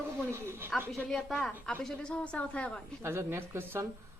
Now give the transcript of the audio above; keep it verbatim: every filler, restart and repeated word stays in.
ক'ব নেকি? আপি চলি এটা, আপি চলি চব সঁচা কথাই কয়। তাৰপিছত নেক্সট কুৱেশ্যন।